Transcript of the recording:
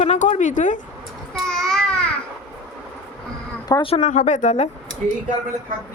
পড়াশোনা করবি তুই? পড়াশোনা হবে তাহলে? এই কারণে থাকবি।